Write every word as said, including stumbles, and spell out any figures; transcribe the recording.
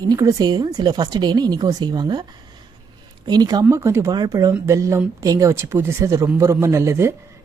இன்றைக்கி கூட செய்வோம். சில ஃபஸ்ட்டு டேன்னு இன்றைக்கும் செய்வாங்க. இன்றைக்கி அம்மாவுக்கு வந்து வாழைப்பழம், வெல்லம், தேங்காய் வச்சு பூஜை செய்றது ரொம்ப ரொம்ப நல்லது.